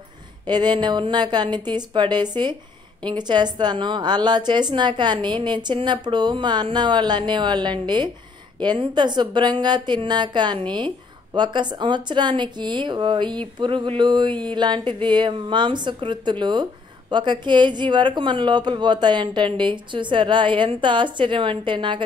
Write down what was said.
ఏదైనా ఉన్నా కానీ తీసి పడేసి ఇంక చేస్తాను. అలా చేసినా కానీ నేను చిన్నప్పుడు మా అన్న వాళ్ళు అనేవాళ్ళండి, ఎంత శుభ్రంగా తిన్నా కానీ ఒక సంవత్సరానికి ఈ పురుగులు ఇలాంటిది మాంసకృత్తులు 1 కేజీ వరకు మన లోపల పోతాయంటండి. చూసారా ఎంత ఆశ్చర్యం అంటే నాకు.